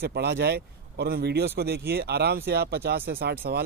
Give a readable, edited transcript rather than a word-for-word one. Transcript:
से पढ़ा जाए और उन वीडियोस को देखिए, आराम से आप 50 से 60 सवाल।